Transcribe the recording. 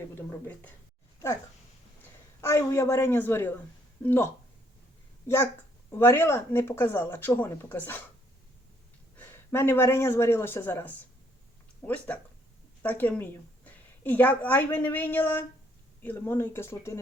Будемо робити. Так. Айву я варення зварила. Но як варила, не показала. Чого не показала? У мене варення зварилося зараз. Ось так. Так я вмію. І я айви не вийняла, і лимонної кислоти не.